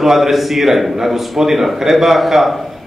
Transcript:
Adresiraju na gospodina Hrebaka.